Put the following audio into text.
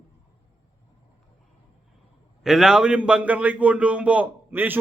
എല്ലാവരും ബങ്കറിലേക്ക് കൊണ്ടുപോകുമ്പോൾ നീ